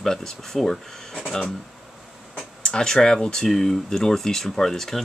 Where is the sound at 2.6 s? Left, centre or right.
Centre.